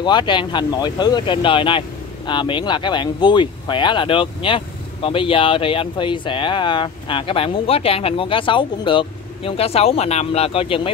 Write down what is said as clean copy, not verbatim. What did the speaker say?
Hóa trang thành mọi thứ ở trên đời này, miễn là các bạn vui khỏe là được nhé. Còn bây giờ thì anh Phi sẽ các bạn muốn hóa trang thành con cá sấu cũng được, nhưng con cá sấu mà nằm là coi chừng mấy.